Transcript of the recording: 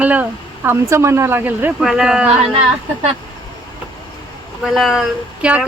चांगलं आमचं म्हणा लागेल रे. मला ना. मला क्या.